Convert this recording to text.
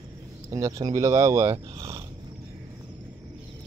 Injection भी लगाया हुआ है।